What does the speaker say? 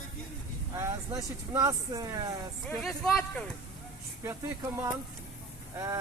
Значить, в нас з п'яти команд.